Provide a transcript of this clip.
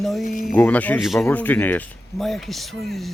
No i Główna siedziba w Olsztynie jest. Ma jakiś swój.